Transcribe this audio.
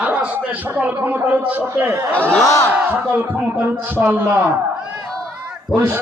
আস্তে সকল ক্ষমতার উৎসকে আল্লাহ, সকল ক্ষমতার উৎস আল্লাহ।